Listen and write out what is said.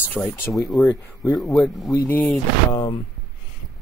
Right? So we need.